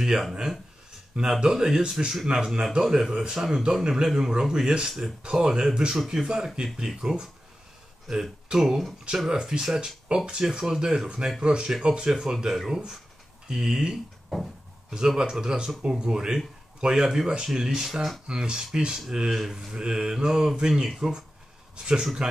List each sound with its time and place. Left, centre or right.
0.0 s speech: centre
14.3 s a sound: centre
15.1 s speech: centre
18.2 s a man's voice: centre